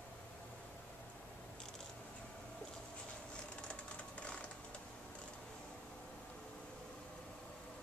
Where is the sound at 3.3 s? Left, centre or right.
Left.